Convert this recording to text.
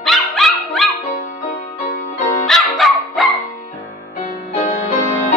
(no speech)